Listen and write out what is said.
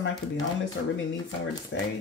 Somebody could be homeless or really need somewhere to stay.